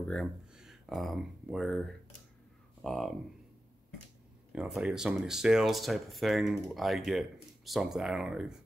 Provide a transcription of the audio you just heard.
Program, where you know, if I get so many sales type of thing, I get something. I don't know.